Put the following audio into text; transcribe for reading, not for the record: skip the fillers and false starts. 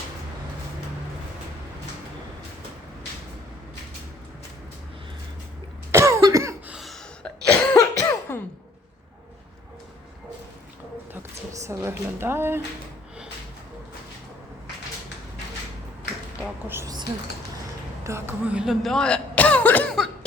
Так це все виглядає. Тут також все так виглядає.